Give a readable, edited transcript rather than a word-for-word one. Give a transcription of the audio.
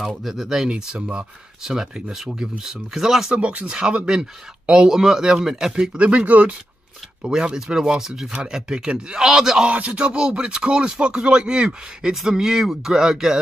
They need some epicness. We'll give them some, because the last unboxings haven't been ultimate. They haven't been epic, but they've been good. But it's been a while since we've had epic, and oh, it's a double, but it's cool as fuck because we like Mew. It's the Mew.